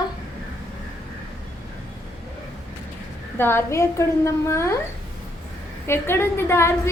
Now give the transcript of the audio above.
దార్వి ఎక్కడుందమ్మా? ఎక్కడుంది దార్వి?